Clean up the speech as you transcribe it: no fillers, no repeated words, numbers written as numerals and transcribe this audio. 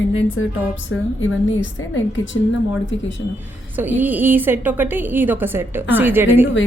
Pendants, tops ఇవన్నీ ఇస్తే దానికి చిన్న మోడిఫికేషన్. సో ఈ సెట్ ఒకటి, ఇది ఒక సెట్. రెండు.